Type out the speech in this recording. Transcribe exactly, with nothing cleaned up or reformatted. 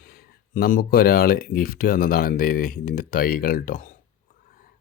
നമുക്കൊരാൾ gift തന്നതാണ് എന്ത് ചെയ്ത് ഇതിന്റെ തൈകൾ കേട്ടോ.